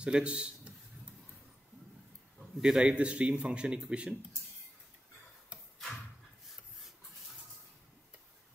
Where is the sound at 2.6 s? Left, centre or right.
Centre.